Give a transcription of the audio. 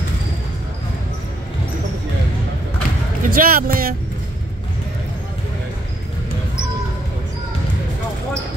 Good job, Lynn.